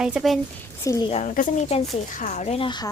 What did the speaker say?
อันนี้จะเป็นสีเหลืองแล้วก็จะมีเป็นสีขาวด้วยนะคะ